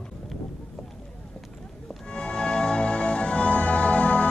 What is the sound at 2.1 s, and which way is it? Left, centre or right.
Music, centre.